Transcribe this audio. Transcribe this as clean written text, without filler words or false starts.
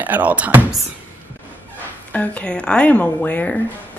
At all times. Okay, I am aware